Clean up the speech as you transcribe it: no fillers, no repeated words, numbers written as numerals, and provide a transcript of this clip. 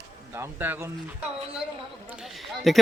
দামটা এখন। দেখতে।